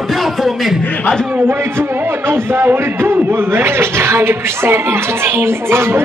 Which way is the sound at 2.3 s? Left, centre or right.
Right.